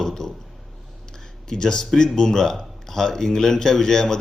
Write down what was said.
होतो की जसप्रीत बुमराह हा इंग्लंडच्या विजयामध्ये.